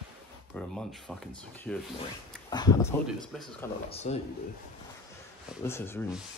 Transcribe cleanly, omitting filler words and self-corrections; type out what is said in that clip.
Bro, Munch fucking secured, man. I told you this place is kind of like 30 though. Like, this is room.